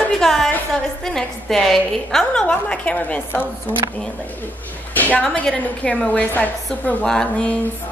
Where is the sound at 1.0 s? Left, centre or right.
Centre.